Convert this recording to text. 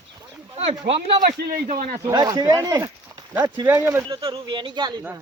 આ ગામના વસી લઈ જવાના છો. ના છીવેણી, ના છીવેણી. તો રૂ વેણી ગયા.